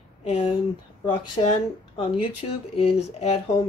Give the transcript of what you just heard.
And Roxanne on YouTube is At Home.